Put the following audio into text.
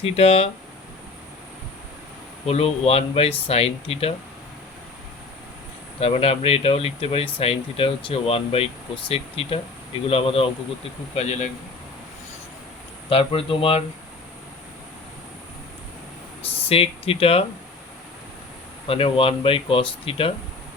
Theta হলো one by sine theta. তার মানে আমরা এটাও লিখতে পারি, সাইন থিটা হচ্ছে one by cosec theta. এগুলো আমাদের অঙ্ক করতে খুব কাজে লাগবে। তারপরে তোমার সেক থিটা মানে one by cos theta.